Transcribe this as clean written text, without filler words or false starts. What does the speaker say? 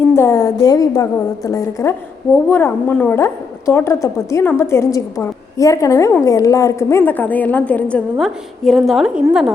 இந்த தேவி பாகவதத்தில் இருக்கிற ஒவ்வொரு அம்மனோட தோற்றத்தை பற்றியும் நம்ம தெரிஞ்சுக்க போகிறோம். ஏற்கனவே உங்கள் எல்லாருக்குமே இந்த கதையெல்லாம் தெரிஞ்சது தான். இருந்தாலும் இந்த